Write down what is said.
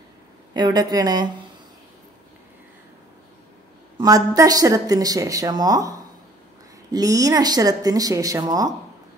എവിടെയൊക്കെയാണ്? മദ്ദക്ഷരത്തിന് ശേഷമോ ലീനക്ഷരത്തിന് ശേഷമോ.